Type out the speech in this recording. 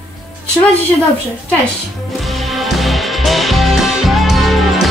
Trzymajcie się dobrze. Cześć!